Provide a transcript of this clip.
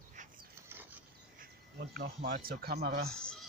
Und nochmal zur Kamera.